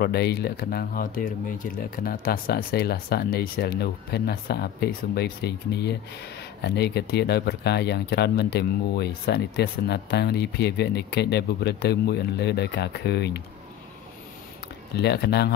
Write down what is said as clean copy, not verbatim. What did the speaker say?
ដីលក្ខណៈហោតិរមែងជាលក្ខណៈតសៈសីលសៈនៃសិលនោះភិនសៈអភិសំបីផ្សេងគ្នាអនេកធាដោយប្រការយ៉ាងច្រើនមិនតែមួយសនិទស្សនតាំងរីភាវៈនៃកិច្ចដែលប្រព្រឹត្តទៅមួយអន្លើដោយការឃើញលក្ខណៈ។